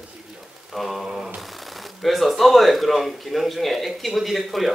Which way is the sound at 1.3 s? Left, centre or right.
Centre.